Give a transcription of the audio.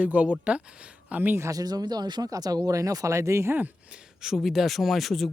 গোবরটা আমি ঘাসের জমিতে অনেক সময় কাঁচা গোবর আইনা ফালাই দিই, হ্যাঁ, সুবিধা সময় সুযোগ।